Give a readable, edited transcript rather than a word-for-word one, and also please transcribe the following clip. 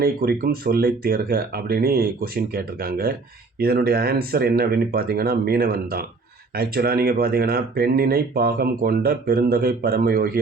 குறிக்கும் சொல்லை தேர்க அப்படின்னு கொஷின் கேட்டிருக்காங்க. இதனுடைய ஆன்சர் என்ன அப்படின்னு பார்த்தீங்கன்னா மீனவன் தான். ஆக்சுவலாக நீங்கள் பார்த்தீங்கன்னா பெண்ணினை பாகம் கொண்ட பெருந்தகை பரமயோகி.